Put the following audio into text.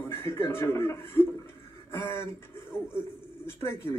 Ik ken jullie. Spreken jullie?